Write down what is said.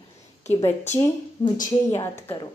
कि बच्चे मुझे याद करो।